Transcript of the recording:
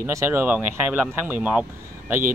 Nó sẽ rơi vào ngày 25 tháng 11. Tại vì.